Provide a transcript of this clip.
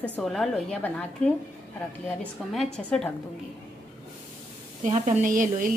16 लोइयाँ बना के रख लिया। अब इसको मैं अच्छे से ढक दूँगी। तो यहाँ पे हमने ये लोई।